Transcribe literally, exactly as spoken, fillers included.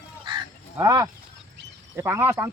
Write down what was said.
হ্যাঁ, এ পাঙাশ।